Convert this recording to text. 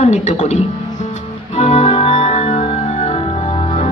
করি।